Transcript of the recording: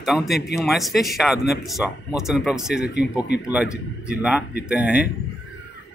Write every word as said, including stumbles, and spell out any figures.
Tá um tempinho mais fechado, né, pessoal? Mostrando pra vocês aqui um pouquinho pro lado de, de lá, de Itanhaém.